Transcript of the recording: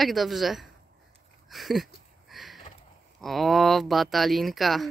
Tak dobrze. O, batalinka.